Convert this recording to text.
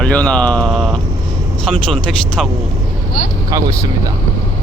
알료나 삼촌 택시 타고 가고 있습니다.